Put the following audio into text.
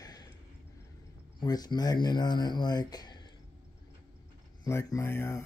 With magnet on it, like my